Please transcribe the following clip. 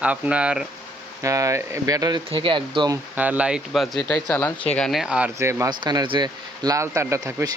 আপনার ব্যাটারি থেকে একদম লাইট বা যেটাই চালান সেখানে, আর যে মাঝখানের যে লাল তারটা থাকবে।